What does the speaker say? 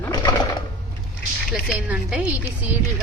Plus ఏంటంటే ఇది seed.